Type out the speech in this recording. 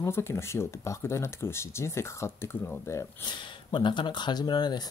の時の費用って莫大になってくるし、人生かかってくるので、なかなか始められないです。